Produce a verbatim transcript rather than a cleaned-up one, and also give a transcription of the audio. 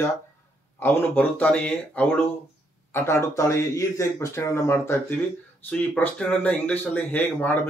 ಅವನು ಬರುತ್ತಾನೆಯೇ, ಅವಳು ಆಟ ಆಡುತ್ತಾಳೆಯೇ, ಈ ರೀತಿಯಾಗಿ ಪ್ರಶ್ನೆಗಳನ್ನ ಮಾಡ್ತಾ ಇರ್ತೀವಿ. ಸೊ ಈ ಪ್ರಶ್ನೆಗಳನ್ನ ಇಂಗ್ಲಿಷ್ ಅಲ್ಲಿ ಹೇಗೆ ಮಾಡಬೇಕು?